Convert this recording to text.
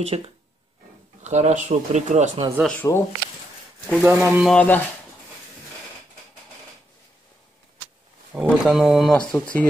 Хорошо, прекрасно зашел, куда нам надо. Вот оно у нас тут есть.